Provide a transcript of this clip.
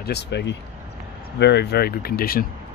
Just Speggy. Very, very good condition.